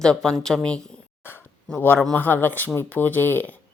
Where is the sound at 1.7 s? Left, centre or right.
Left.